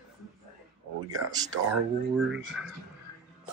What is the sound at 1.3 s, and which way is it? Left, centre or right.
Speech, centre.